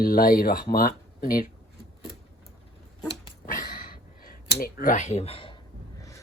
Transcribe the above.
বিসমিল্লাহির রহমানির রাহিম।